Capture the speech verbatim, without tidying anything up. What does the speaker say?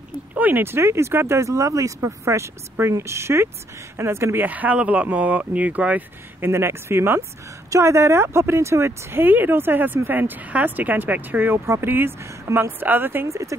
All you need to do is grab those lovely fresh spring shoots, and there's gonna be a hell of a lot more new growth in the next few months. Dry that out, pop it into a tea. It also has some fantastic antibacterial properties, amongst other things. It's a